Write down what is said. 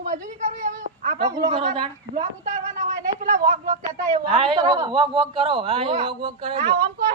મજૂરી કરું હવે આપણે તો શું કરો તાણ? બ્લોગ ઉતારવાના હોય નહીં, પેલા વોક બ્લોક થતા એ વોક હા, એ ઉતારવા. વોક વોક કરો. હા, એ વોક વોક કરે છે. આ આમ.